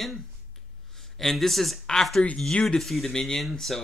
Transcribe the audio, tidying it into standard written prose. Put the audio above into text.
And this is after you defeat a minion, so